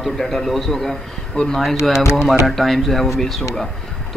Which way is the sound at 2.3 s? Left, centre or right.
Centre.